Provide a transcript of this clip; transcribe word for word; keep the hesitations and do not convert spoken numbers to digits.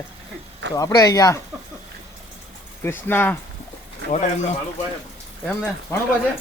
તો આપણે અહીંયા કૃષ્ણા હોટલનો એમને ભાણુભા છે.